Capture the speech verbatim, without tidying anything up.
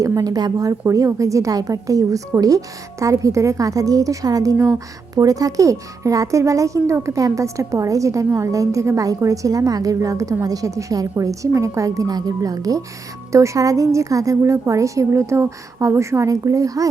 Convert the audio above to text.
মানে ব্যবহার করি, ওকে যে ডাইপারটা ইউজ করি তার ভিতরে কাঁথা দিয়েই তো সারাদিনও পরে থাকে। রাতের বেলায় কিন্তু ওকে প্যাম্পাসটা পরাই, যেটা আমি অনলাইন থেকে বাই করেছিলাম, আগের ব্লগে তোমাদের সাথে শেয়ার করেছি, মানে কয়েকদিন আগের ব্লগে। তো সারাদিন যে কাঁথাগুলো পরে সেগুলো তো অবশ্য অনেকগুলোই হয়।